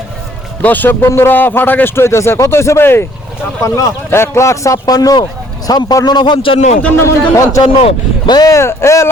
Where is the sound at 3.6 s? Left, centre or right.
Left.